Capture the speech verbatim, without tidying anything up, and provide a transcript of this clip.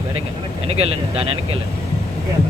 వెనక్కి వెనక్కి వెళ్ళండి, దాని వెనక్కి వెళ్ళండి.